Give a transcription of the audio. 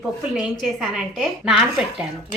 పప్పులు ఏం చేశానంటే నానబెట్టాను.